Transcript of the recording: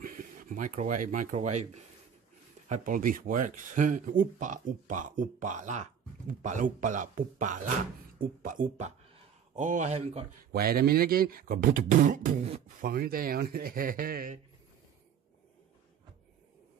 Microwave, microwave. Hope all this works. Upa, upa, upa, la. Upa, la, upa, la, pupa, la. Upa, upa. Oh, I haven't got... Wait a minute again. Got phone down.